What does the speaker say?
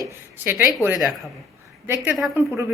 সেটাই করে দেখাবো। দেখতে থাকুন পুরো।